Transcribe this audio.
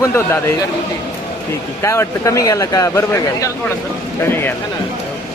कोणतं होतं दादा हे? ठीक आहे. काय वाटतं, कमी गेला का बरोबर गेला? कमी गेला.